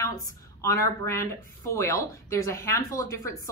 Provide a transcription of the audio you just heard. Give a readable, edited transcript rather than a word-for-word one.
On our brand Foyl. There's a handful of different